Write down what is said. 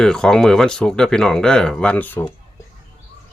ของมื้อวันศุกร์เด้อพี่น้องเด้อวันศุกร์